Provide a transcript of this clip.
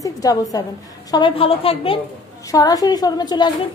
677। সবাই ভালো থাকবেন, সরাসরি শোরুমে চলে আসবেন।